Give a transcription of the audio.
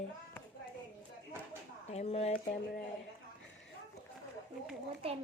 เต็มเลยเต็มเลย ผมก็เต็ม